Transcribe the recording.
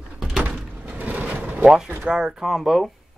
Washer dryer combo.